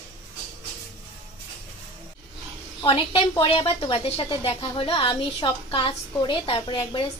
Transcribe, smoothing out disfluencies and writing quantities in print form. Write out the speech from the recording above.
অনেক টাইম পরে আবার তোমাদের সাথে দেখা হলো। আমি সব কাজ করে তারপরে একবারে।